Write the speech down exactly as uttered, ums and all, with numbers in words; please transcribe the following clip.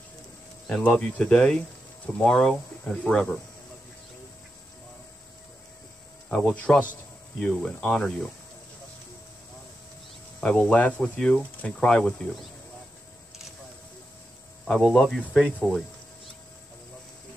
And love you today, tomorrow, and forever. I will trust you and honor you. I will laugh with you and cry with you. I will love you faithfully.